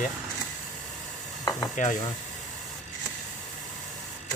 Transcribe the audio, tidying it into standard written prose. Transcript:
ปรุงแก้วอยู่มั้ง